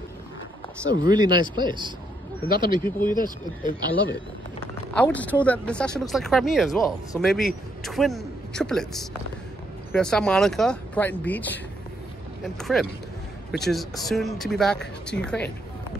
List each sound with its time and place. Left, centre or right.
1.0 s speech: centre
3.2 s speech: left
4.9 s speech: centre